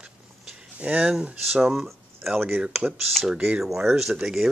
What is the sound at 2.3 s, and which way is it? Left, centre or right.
Speech, right.